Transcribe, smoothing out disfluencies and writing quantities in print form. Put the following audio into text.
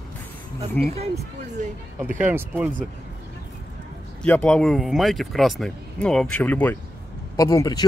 Отдыхаем с пользой. Отдыхаем с пользой. Я плаваю в майке в красной, ну вообще в любой. По двум причинам.